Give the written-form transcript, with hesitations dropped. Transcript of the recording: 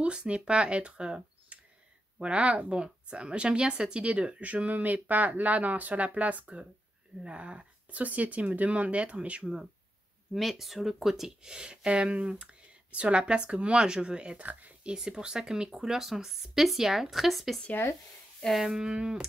Ce n'est pas être... Voilà, bon, j'aime bien cette idée de je me mets pas là sur la place que la société me demande d'être, mais je me mets sur le côté, sur la place que moi je veux être. Et c'est pour ça que mes couleurs sont spéciales, très spéciales.